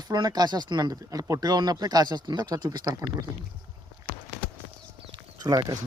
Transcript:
లోనే కాసేస్తుందండి ఇది. అంటే పొట్టుగా ఉన్నప్పుడే కాసేస్తుంది. ఒకసారి చూపిస్తాను పండు చూడండి కాసింది.